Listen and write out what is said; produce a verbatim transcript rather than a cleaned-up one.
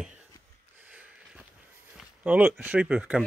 Oh look, sheep have come.